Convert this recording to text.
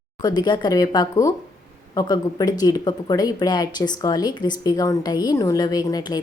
కొద్దిగా కరివేపాకు, ఒక గుప్పెడు జీడిపప్పు కూడా ఇప్పుడే యాడ్ చేసుకోవాలి. క్రిస్పీగా ఉంటాయి నూనెలో వేగినట్లయితే.